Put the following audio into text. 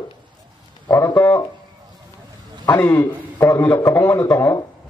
Oro to ani kormi rok kwbangma no tongo.